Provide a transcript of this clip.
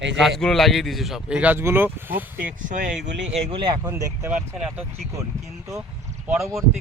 এই যে গাছগুলো লাগিয়ে দিয়েছে সব। এই গাছগুলো খুব টেকসই। এইগুলি এখন দেখতে পাচ্ছেন এত চিকন, কিন্তু পরবর্তী।